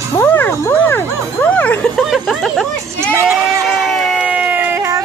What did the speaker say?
More, more, more. Yay!